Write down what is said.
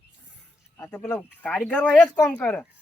આ તો પેલો કારીગર હોય એ જ કામ કરે.